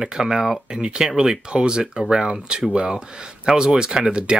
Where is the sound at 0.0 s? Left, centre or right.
Centre.